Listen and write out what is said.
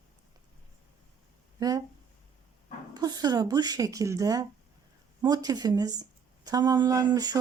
Ve bu sıra bu şekilde motifimiz tamamlanmış.